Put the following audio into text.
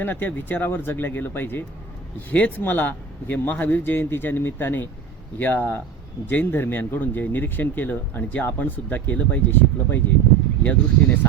ना, त्या विचारावर जगल्या गेलं पाहिजे. हेच मला हे महावीर जयंतीच्या निमित्ताने या जैन धर्मियांकडून जे निरीक्षण केलं आणि जे आपण सुद्धा केलं पाहिजे, शिकलं पाहिजे, या दृष्टीने.